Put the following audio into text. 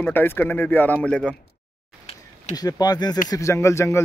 Monetise करने में भी आराम मिलेगा। पिछले 5 दिन से सिर्फ जंगल जंगल।